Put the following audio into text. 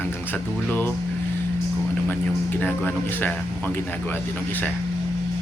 Hanggang sa dulo, kung ano man yung ginagawa ng isa, mukhang ginagawa din ng isa.